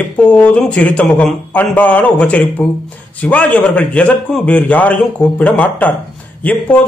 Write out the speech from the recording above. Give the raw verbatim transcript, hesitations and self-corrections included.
எப்போதும் சிரித்த முகம், அன்பான உபசரிப்பு. சிவாஜி அவர்கள் எதற்கும் வேறு யாரையும் கூப்பிட மாட்டார். எப்போது.